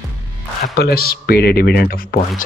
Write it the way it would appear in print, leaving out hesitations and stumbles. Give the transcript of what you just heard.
Apple has paid a dividend of 0.7.